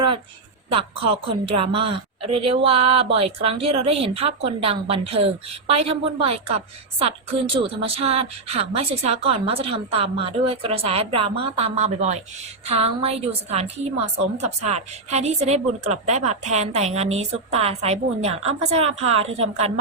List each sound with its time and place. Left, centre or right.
0.7 s a woman's voice: right